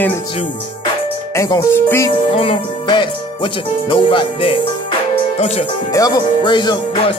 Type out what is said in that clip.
At you. Ain't gon' speak on them facts. What you know about that? Don't you ever raise your voice.